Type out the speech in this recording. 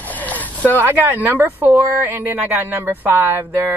So I got number 4 and then I got number 5. They're